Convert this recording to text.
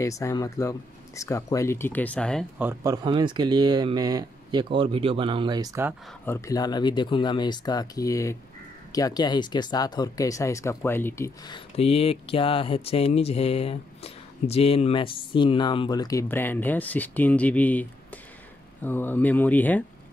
कैसा है, मतलब इसका क्वालिटी कैसा है और परफॉर्मेंस के लिए मैं एक और वीडियो बनाऊंगा इसका। और फिलहाल अभी देखूंगा मैं इसका कि ये क्या क्या है इसके साथ और कैसा है इसका क्वालिटी। तो ये क्या है, चाइनीज है, जेन मैसिन नाम बोल के ब्रांड है, 16 GB memory है।